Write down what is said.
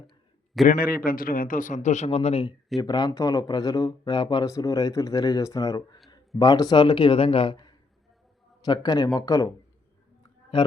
Greenery పెంచడం ఎంతో సంతోషంగా ఉందని ఈ ప్రాంతంలో ప్రజలు, వ్యాపారస్తులు, రైతులు తెలియజేస్తున్నారు. బాటసార్లకి ఈ విధంగా చక్కని మొక్కలు.